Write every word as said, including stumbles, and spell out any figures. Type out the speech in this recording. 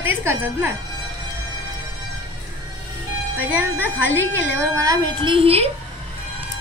तेच करतात ना. त्याच्यानंतर खाली केल्यावर मला भेटली ही.